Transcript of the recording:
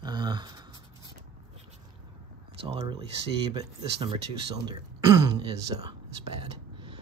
That's all I really see, but this number 2 cylinder is bad.